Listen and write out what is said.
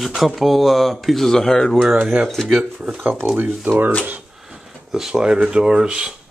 There's a couple pieces of hardware I have to get for a couple of these doors, the slider doors.